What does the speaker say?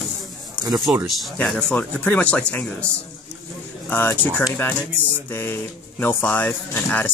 And they're floaters. Yeah, they're floaters. They're pretty much like Tengus. 2 Kearney Bandits. They mill 5 and add a